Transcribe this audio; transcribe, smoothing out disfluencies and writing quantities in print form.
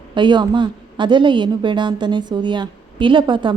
ಅಯ್ಯೋ ಅಮ್ಮ, ಅದೆಲ್ಲ ಏನು ಬೇಡ ಅಂತಾನೆ ಸೂರ್ಯ. ಇಲ್ಲಪ್ಪ.